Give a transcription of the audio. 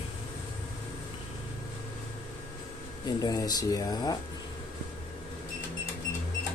Indonesia.